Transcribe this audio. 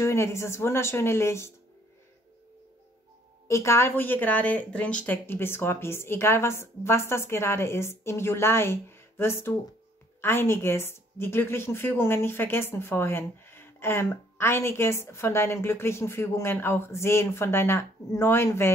Dieses wunderschöne Licht. Egal, wo ihr gerade drin steckt, liebe Scorpies, egal was das gerade ist, im Juli wirst du einiges, die glücklichen Fügungen nicht vergessen vorhin, einiges von deinen glücklichen Fügungen auch sehen, von deiner neuen Welt.